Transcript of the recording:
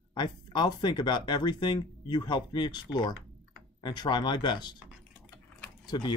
I'll think about everything you helped me explore and try my best to be